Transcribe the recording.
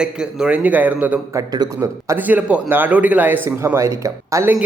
ഇടയ്ക്ക് നുഴഞ്ഞു കയറുന്നതും കട്ടെടുക്കുന്നതും. അത് ചിലപ്പോൾ നാടോടികളായ സിംഹമായിരിക്കാം, അല്ലെങ്കിൽ.